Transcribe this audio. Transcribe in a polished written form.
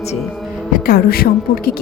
যে কারো সম্পর্কে।